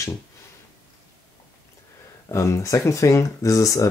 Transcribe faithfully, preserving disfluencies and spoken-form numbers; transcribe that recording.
Um, second thing, this is a